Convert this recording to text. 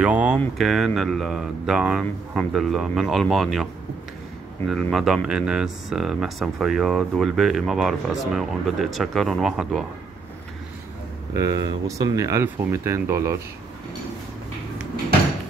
اليوم كان الدعم الحمد لله من ألمانيا، من المدام إنس، محسن فياض، والباقي ما بعرف أسمائهم، بدي أتشكرهم واحد واحد. وصلني 1200 دولار.